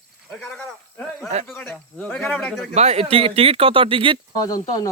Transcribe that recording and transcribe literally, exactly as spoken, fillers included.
ভাই, টিকিট কত টিকিট?